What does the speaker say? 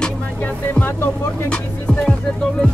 Rima ya te mato porque quisiste hacer doble.